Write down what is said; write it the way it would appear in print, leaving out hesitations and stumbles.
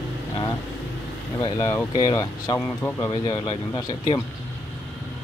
Đó. Như vậy là ok rồi, xong thuốc rồi, bây giờ là chúng ta sẽ tiêm.